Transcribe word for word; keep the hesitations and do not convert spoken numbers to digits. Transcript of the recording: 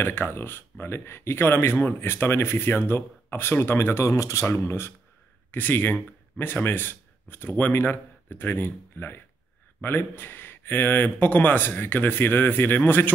Mercados, ¿vale? Y que ahora mismo está beneficiando absolutamente a todos nuestros alumnos que siguen mes a mes nuestro webinar de Trading Live, ¿vale? Eh, poco más que decir, es decir, hemos hecho